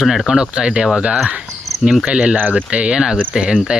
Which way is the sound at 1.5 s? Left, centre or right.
Centre.